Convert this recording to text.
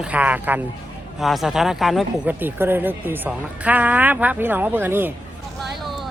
คากัน สถานการณ์ไม่ปกติก็เลยเลิกตี 2นะคะพระพี่น้องว่าเบื่อนี่ 600 โล